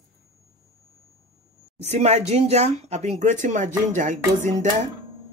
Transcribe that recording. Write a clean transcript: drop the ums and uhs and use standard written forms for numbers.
You see my ginger? I've been grating my ginger. It goes in there.